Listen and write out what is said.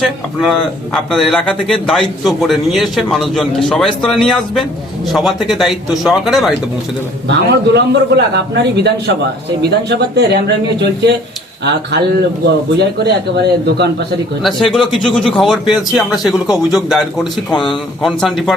আপনারা আপনাদের এলাকা থেকে দায়িত্ব করে নিয়ে এসে মানুষজনকে সবাই স্থলে নিয়ে আসবেন, সভা থেকে দায়িত্ব সহকারে বাড়িতে পৌঁছে দেবেন। ভাঙড় 2 নম্বর ব্লক আপনারই বিধানসভা, সেই বিধানসভাতে র্যামরামিও চলছে, খাল বোঝাই করে একেবারে দোকান পাশারি না, সেগুলো কিছু কিছু খবর পেয়েছি আমরা, সেগুলোকে অভিযোগ দায়ের করেছি কনসার্ন।